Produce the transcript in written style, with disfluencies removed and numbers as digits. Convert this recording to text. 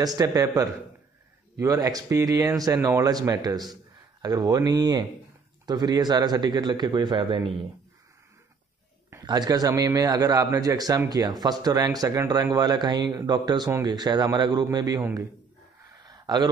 Just a paper, your experience and knowledge matters. अगर वो नहीं है तो फिर ये सारा सर्टिफिकेट लग के कोई फ़ायदा नहीं है। आज का समय में अगर आपने जो एग्ज़ाम किया, first rank second rank वाला कहीं डॉक्टर्स होंगे, शायद हमारा ग्रुप में भी होंगे। अगर।